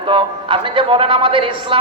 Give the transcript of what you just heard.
তো আপনি যে বলেন আমাদের ইসলাম।